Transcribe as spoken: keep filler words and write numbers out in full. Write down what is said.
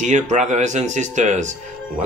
Dear brothers and sisters,